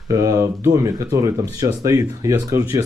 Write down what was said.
В доме, который там сейчас стоит, я скажу честно,